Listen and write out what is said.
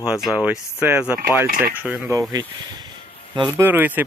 за ось це, за пальця, якщо він довгий. Назбирується.